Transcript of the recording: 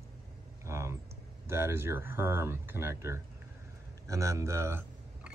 That is your HERM connector. And then the